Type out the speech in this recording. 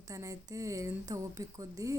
తనైతే ఎంత ఓపిక కొద్దీ.